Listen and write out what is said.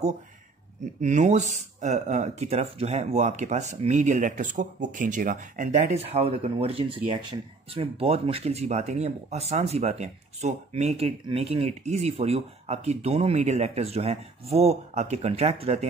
को नोज की तरफ जो है वो आपके पास मीडियल रेक्टस को वो खींचेगा। And that is how the convergence reaction. इसमें बहुत मुश्किल सी बातें नहीं है, बहुत आसान सी बातें हैं। So making it easy for you, आपकी दोनों मीडियल रेक्टस जो हैं वो आपके कंट्रैक्ट रहते हैं।